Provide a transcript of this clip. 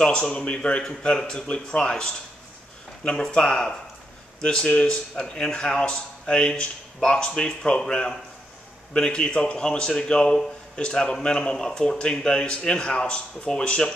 Also going to be very competitively priced. Number five, this is an in-house aged box beef program. Benny Keith Oklahoma City goal is to have a minimum of 14 days in-house before we ship.